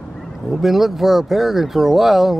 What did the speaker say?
We've been looking for our peregrine for a while.